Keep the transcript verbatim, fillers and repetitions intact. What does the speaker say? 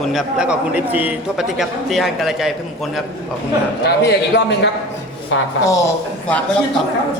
คุณครับและขอบคุณ FC ทั่วประเทศครับที่ให้กำลังใจเพชรมงคลครับขอบคุณครับ ครับพี่เอกอีกรอบหนึ่งครับ ฝากฝาก ก็ฝากนะครับกับ